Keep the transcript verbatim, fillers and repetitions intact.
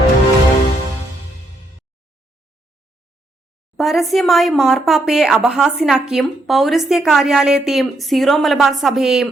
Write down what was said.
പരസ്യമായി മാർപ്പാപ്പയെ അപഹാസ്യനാക്കിയും പൗരസ്ത്യ കാര്യാലയത്തെയും സീറോ മലബാർ സഭയെയും.